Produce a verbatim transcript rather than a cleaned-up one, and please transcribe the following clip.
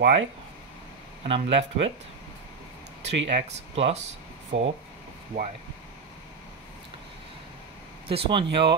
Y, and I'm left with three x plus four y. This one here